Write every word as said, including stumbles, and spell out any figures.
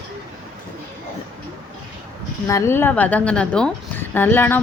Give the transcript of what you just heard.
நல்லா வதங்கினதும் நல்லா.